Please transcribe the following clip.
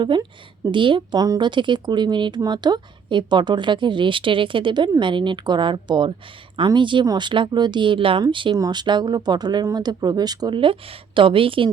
করবেন। দিয়ে 15 থেকে 20 মিনিট মতো এই পটলটাকে রেস্টে রেখে দেবেন ম্যারিনেট করার পর। আমি যে মশলাগুলো দিলাম সেই মশলাগুলো পটলের মধ্যে প্রবেশ করলে তবেই কিন্তু।